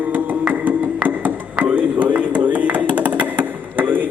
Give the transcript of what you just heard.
ഹൊയ് ഹൊയ് ഹൊയ്.